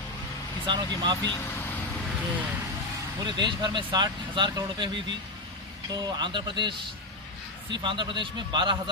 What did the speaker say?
किसानों की माफ़ी जो पूरे देश भर में 60,000 करोड़ रुपए हुई थी, तो आंध्र प्रदेश, सिर्फ आंध्र प्रदेश में 12,000।